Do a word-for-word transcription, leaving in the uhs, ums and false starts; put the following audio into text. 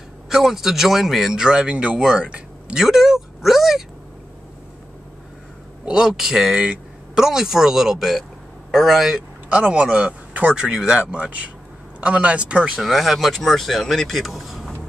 Who wants to join me in driving to work? You do? Really? Well, okay, but only for a little bit. Alright? I don't want to torture you that much. I'm a nice person and I have much mercy on many people.